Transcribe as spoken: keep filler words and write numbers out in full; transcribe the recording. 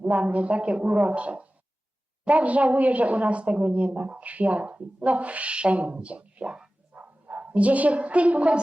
Dla mnie takie urocze. Tak żałuję, że u nas tego nie ma. Kwiaty. No wszędzie kwiaty. Gdzie się tylko